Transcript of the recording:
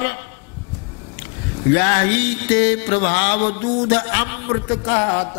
याही ते प्रभाव दूध अमृत का।